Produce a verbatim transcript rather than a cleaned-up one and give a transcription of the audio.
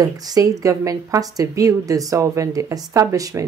The state government passed a bill dissolving the establishment.